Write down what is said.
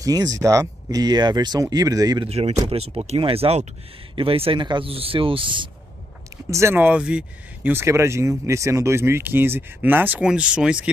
15, tá? E a versão híbrida geralmente tem um preço um pouquinho mais alto, ele vai sair na casa dos seus 19 e uns quebradinhos nesse ano 2015, nas condições que